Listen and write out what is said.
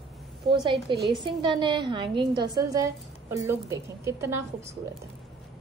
Four side पे lacing done है, hanging tassels है और लुक देखें कितना खूबसूरत है।